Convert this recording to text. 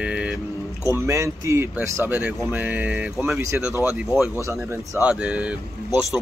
Commenti per sapere come vi siete trovati voi, cosa ne pensate, il vostro.